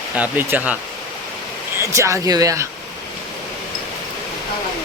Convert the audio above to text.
आपली चहा, चहा घेऊया.